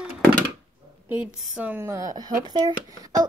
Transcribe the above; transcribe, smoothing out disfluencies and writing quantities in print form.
Need some help there? Oh,